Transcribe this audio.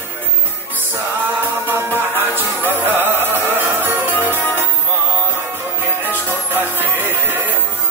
Sama Mahačivada.